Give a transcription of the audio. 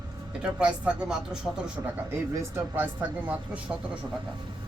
এটার প্রাইস থাকবে মাত্র 1700 টাকা। এই ড্রেসটার প্রাইস থাকবে মাত্র 1700 টাকা।